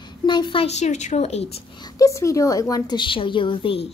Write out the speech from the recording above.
95008. This video I want to show you the